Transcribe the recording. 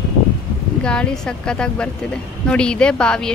ಗಾಳಿ ಸಖತ್ತಾಗಿ ಬರ್ತಿದೆ ನೋಡಿ. ಇದೇ ಬಾವಿ.